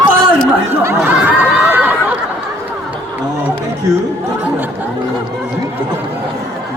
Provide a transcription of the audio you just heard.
아, 이런 거 아니죠? Thank you. Thank you. 뭐지?